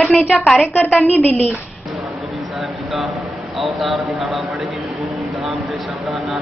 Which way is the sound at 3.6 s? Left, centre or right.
Centre.